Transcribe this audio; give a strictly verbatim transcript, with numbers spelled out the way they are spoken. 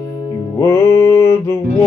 You were the